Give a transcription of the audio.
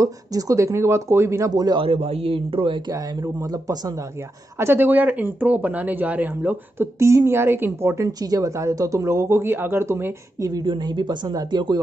जिसको देखने के बाद कोई भी ना बोले अरे भाई ये इंट्रो है क्या है, मेरे को मतलब पसंद आ गया। अच्छा देखो यार, इंट्रो बनाने जा रहे हैं हम लोग, तो तीन यार एक इंपॉर्टेंट चीज़ें बता देता हूँ तुम लोगों को कि अगर तुम्हें ये वीडियो नहीं भी पसंद आती है और कोई।